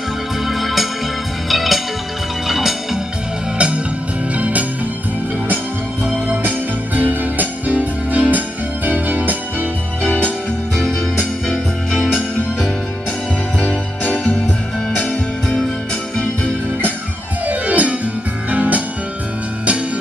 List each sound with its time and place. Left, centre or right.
0.5 s organ: centre
1.5 s music: centre
3.5 s music: right
4.4 s music: right
7.0 s music: right
10.0 s music: left
10.8 s music: centre
13.6 s music: left
17.5 s music: right